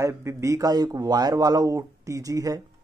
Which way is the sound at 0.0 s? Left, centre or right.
Right.